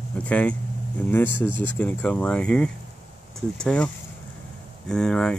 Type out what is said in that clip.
Okay, and this is just going to come right here to the tail, and then right